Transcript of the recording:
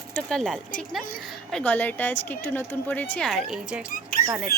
টকটকা লাল, ঠিক না? আর গলারটা আজকে একটু নতুন পরেছি, আর এই যে কানের।